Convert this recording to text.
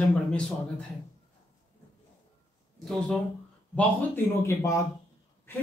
आजमगढ़ में स्वागत है। दोस्तों, बहुत दिनों के बाद फिर।